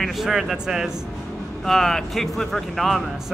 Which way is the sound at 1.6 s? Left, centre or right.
Centre.